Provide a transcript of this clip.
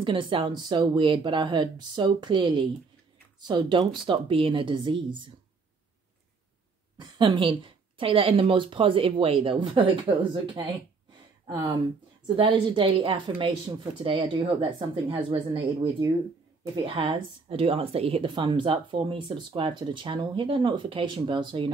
It's going to sound so weird, but I heard so clearly. So don't stop being a disease. I mean, take that in the most positive way, though, Virgos, okay? So that is your daily affirmation for today. I do hope that something has resonated with you. If it has, I do ask that you hit the thumbs up for me, subscribe to the channel, hit that notification bell so you know.